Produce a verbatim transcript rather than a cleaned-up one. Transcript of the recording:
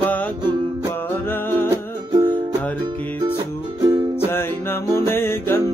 পাগল পারা, আর কিছু চাই না মনে গান।